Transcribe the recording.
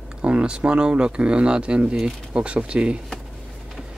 Owner's manual, locking wheel nut and the box of the